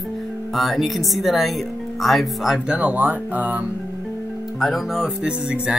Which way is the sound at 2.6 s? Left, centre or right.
Centre.